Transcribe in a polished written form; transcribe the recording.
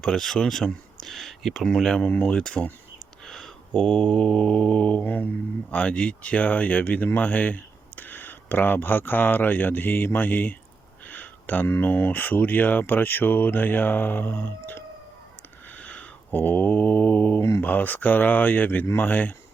Перед сонцем і промовляємо молитву. Ом Адітяя Відмаге Прабхакарая Дхімахі Танно Сур'я Прачодаят. Ом Бхаскарая Відмаге.